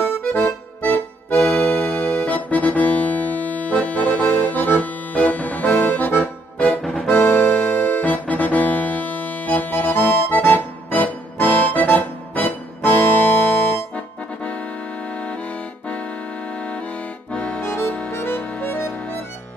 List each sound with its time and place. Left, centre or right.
0.0 s music: left
6.8 s music: centre
7.1 s music: left
15.0 s accordion: left
17.6 s accordion: left
18.1 s harmonica: left
18.4 s harmonica: left
18.7 s harmonica: left